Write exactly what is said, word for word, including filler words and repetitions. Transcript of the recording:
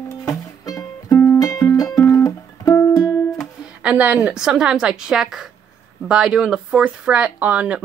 And then sometimes I check by doing the fourth fret on